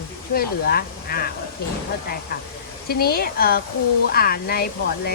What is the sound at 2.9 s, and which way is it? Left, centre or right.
Speech, left.